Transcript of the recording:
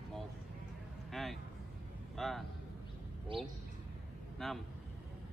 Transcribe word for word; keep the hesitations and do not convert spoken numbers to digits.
Một, hai, ba, bốn, năm.